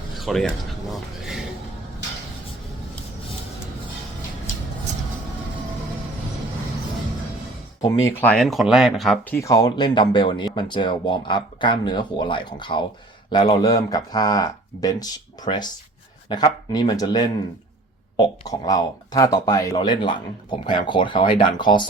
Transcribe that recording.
คนละอย่างจากข้างนอกเลย ผมมี client คนแรกนะครับ ที่เขาเล่นดัมเบลนี้มันจะ warm up กล้ามเนื้อหัวไหล่ของเขา แล้วเราเริ่มกับท่า bench press นะครับ นี่มันจะเล่น อกของเรา ท่าต่อไปเราเล่นหลัง ผมพยายามโค้ชเขาให้ดันข้อศ